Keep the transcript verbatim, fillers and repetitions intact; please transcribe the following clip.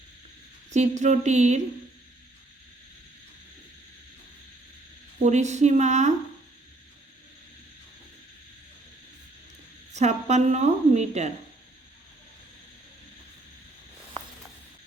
চিত্রটির পরিসীমা ছাপ্পান্ন মিটার।